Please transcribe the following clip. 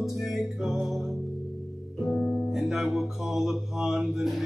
Take up, and I will call upon the